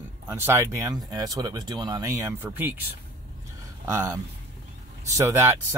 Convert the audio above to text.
On sideband, and that's what it was doing on AM for peaks. So that's